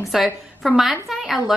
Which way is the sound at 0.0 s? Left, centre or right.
Centre.